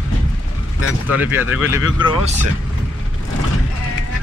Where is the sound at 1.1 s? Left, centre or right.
Centre.